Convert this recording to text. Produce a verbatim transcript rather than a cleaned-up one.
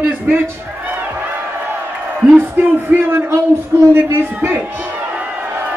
This bitch? You still feeling old school in this bitch?